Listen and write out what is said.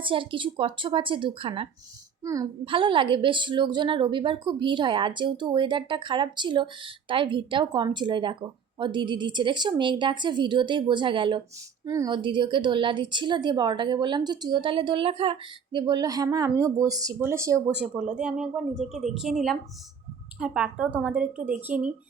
আছে আর কিছু কচ্ছপ আছে দুখানা। ভালো লাগে বেশ লোকজন। আর রবিবার খুব ভিড় হয়, আর যেহেতু ওয়েদারটা খারাপ ছিল তাই ভিড়টাও কম ছিল। এই দেখো ও দিদি দিচ্ছে, দেখছো মেঘ ডাকছে, ভিডিওতেই বোঝা গেল। ও দিদি ওকে দোলনা দিচ্ছিলো, দিয়ে বড়টাকে বললাম যে তুইও তাহলে দোলনা খা। দিয়ে বললো হ্যাঁ মা আমিও বসছি, বলে সেও বসে পড়লো। দিয়ে আমি একবার নিজেকে দেখিয়ে নিলাম, আর পার্কটাও তোমাদের একটু দেখিয়ে নিই।